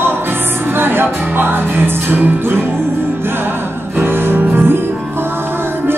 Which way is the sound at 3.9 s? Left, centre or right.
Right.